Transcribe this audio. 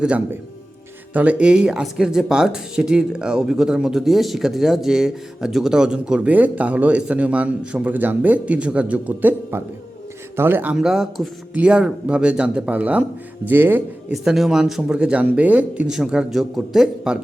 জানবে। তাহলে এই আজকের যে পাঠ, সেটির অভিজ্ঞতার মধ্য দিয়ে শিক্ষার্থীরা যে যোগ্যতা অর্জন করবে তা হলো স্থানীয় মান সম্পর্কে জানবে, তিন সংখ্যার যোগ করতে পারবে। তাহলে আমরা খুব ক্লিয়ারভাবে জানতে পারলাম যে স্থানীয় মান সম্পর্কে জানবে, তিন সংখ্যার যোগ করতে পারবে।